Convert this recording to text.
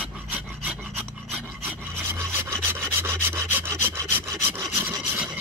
(no speech)